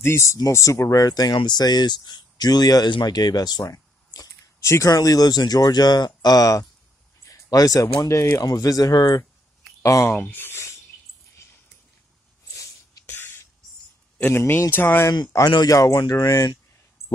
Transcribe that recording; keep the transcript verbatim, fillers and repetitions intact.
The most super rare thing I'm gonna say is Julia is my gay best friend. She currently lives in Georgia. Uh, like I said, one day I'm gonna visit her. Um, in the meantime, I know y'all wondering.